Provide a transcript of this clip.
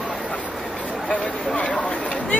呢